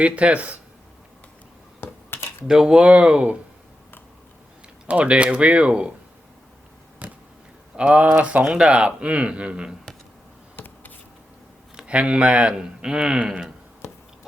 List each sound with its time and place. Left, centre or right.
0.0 s speech: right
2.1 s typing: left
2.5 s speech: centre
2.8 s speech: right
4.9 s speech: right
7.8 s speech: right
10.6 s a sound: left
11.9 s speech: right